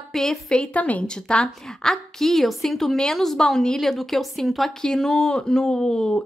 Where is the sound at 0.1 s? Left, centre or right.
Centre.